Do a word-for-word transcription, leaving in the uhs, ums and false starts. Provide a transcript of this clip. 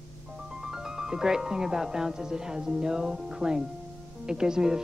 The great thing about Bounce is it has no cling. It gives me the